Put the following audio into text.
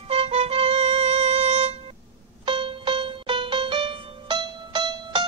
(no speech)